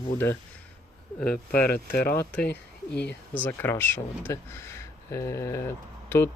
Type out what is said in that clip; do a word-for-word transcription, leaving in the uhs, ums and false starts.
Буде е, перетирати і закрашувати. Е, Тут.